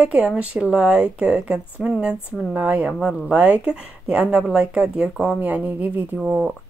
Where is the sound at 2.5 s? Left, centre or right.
Right.